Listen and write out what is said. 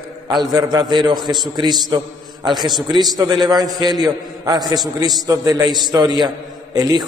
al verdadero Jesucristo, al Jesucristo del Evangelio, al Jesucristo de la historia, el Hijo.